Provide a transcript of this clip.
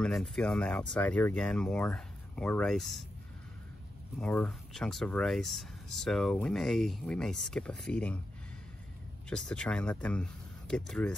And then feel on the outside here again, more rice, more chunks of rice. So we may skip a feeding just to try and let them get through.